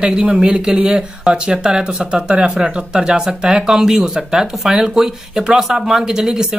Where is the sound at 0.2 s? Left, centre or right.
Centre.